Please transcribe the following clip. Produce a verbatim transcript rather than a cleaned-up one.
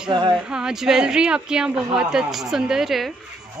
है। हाँ, ज्वेलरी आपके यहाँ बहुत अच्छा सुंदर है।